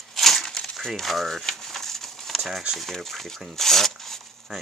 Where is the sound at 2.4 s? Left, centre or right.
Centre.